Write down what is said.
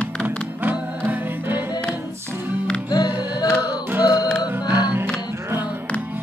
My man stupid, a woman and drunk.